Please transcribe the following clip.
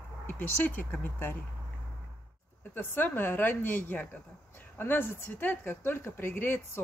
И пишите комментарии. Это самая ранняя ягода. Она зацветает, как только пригреет солнце.